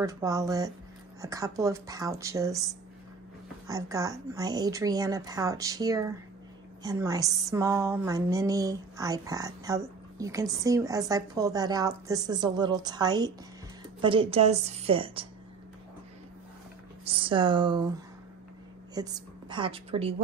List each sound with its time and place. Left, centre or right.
0.0 s a woman's voice: centre
17.1 s a woman's voice: centre
18.9 s a woman's voice: centre